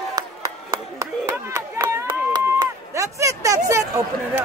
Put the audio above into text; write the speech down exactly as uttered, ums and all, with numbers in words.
That's it, that's it. Open it up.